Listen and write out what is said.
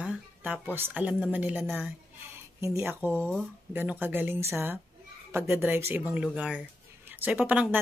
Tapos, alam naman nila na hindi ako gano'ng kagaling sa pagdadrive sa ibang lugar. So, ipaprank natin.